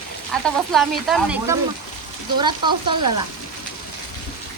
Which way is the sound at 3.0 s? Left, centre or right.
Right.